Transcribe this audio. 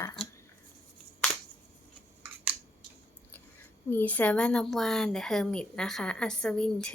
มี Seven of Wands The Hermit นะคะ อัศวิน